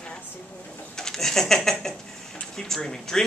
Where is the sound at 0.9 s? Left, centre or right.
Centre.